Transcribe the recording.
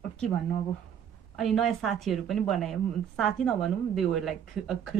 के भन्नु अब। अनि नयाँ साथीहरू पनि बनाएँ, साथी नभनौँ, they were like.